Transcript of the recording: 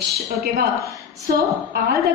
ஓகேவா? So all the